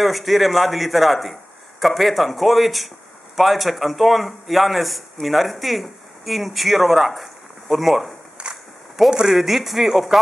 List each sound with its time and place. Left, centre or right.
0.0 s a man's voice: centre
8.4 s a sound: right
9.0 s a man's voice: centre